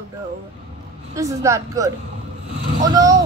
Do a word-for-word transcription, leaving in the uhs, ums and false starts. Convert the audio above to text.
No. This is not good. Oh no!